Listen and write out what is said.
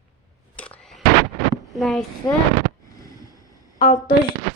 Neyse. Altta.